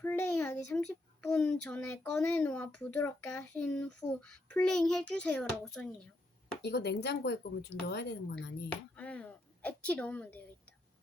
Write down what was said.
플레잉하기 30분 전에 꺼내놓아 부드럽게 하신 후 플레잉 해주세요라고 써있네요. 이거 냉장고에 보면 좀 넣어야 되는 건 아니에요? 아니요. 액티 넣으면 돼요, 이따.